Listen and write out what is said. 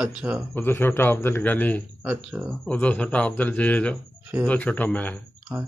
اچھا۔ اودوں چھوٹا عبدالغنی۔ اچھا۔ اودوں چھوٹا عبدالعزیز۔ فیر؟ اودوں چھوٹا میں۔ ہاں۔